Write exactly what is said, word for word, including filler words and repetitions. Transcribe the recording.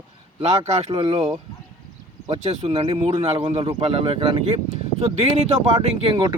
లా కాస్ట్లలో వచ్చేస్తుందండి, మూడు నాలుగు వందల రూపాయలలో ఎకరానికి. సో దీనితో పాటు ఇంకేం కొట్టు.